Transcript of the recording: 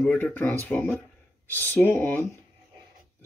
Converter transformer, so on.